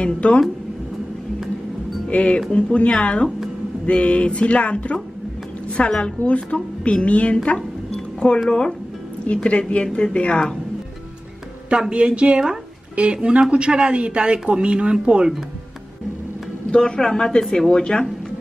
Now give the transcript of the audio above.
Pimentón, un puñado de cilantro, sal al gusto, pimienta, color y 3 dientes de ajo. También lleva una cucharadita de comino en polvo, 2 ramas de cebolla.